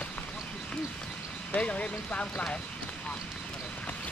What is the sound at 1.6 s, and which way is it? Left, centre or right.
Speech, left.